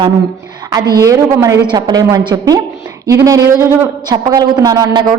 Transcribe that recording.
అది ఏ రూపం అనేది చెప్పలేము అని చెప్పి ఇది నేను ఈరోజు చెప్పగలుగుతున్నాను అన్నా కూడా.